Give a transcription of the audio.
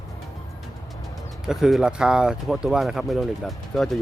ก็คือราคาเฉพาะตัวบ้านนะครับ ไม่รวมเหล็กดัดก็จะ